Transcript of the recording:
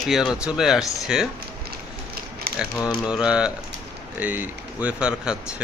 Piano চলে আসছে, এখন ওরা এই ওয়েফার খাচ্ছে।